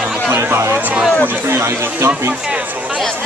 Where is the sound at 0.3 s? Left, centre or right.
Right.